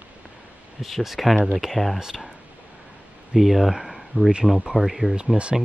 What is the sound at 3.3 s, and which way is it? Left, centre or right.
Speech, centre.